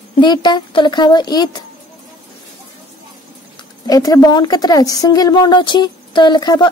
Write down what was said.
ଦିଟା, ତ ଲେଖା ହବ ଇଥ୍। ଏଥିରେ ବଣ୍ଡ କେତେଟା ଅଛି? ସିଙ୍ଗଲ ବଣ୍ଡ ଅଛି, ତ ଲେଖା ହବ।